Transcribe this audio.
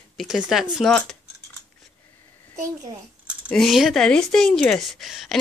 Because that's not dangerous. Yeah, that is dangerous. And